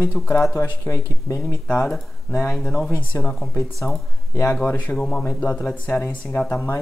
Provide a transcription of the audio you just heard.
O Crato, eu acho que é uma equipe bem limitada, né? Ainda não venceu na competição e agora chegou o momento do Atlético Cearense engatar mais